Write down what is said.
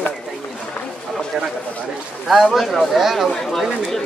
हा, बस राहू द्या.